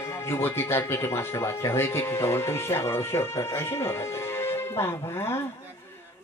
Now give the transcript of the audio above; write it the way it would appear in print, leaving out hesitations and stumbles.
যুবতী, তার পেটে 5টা বাচ্চা হয়েছে। কি কেমন তো বাবা।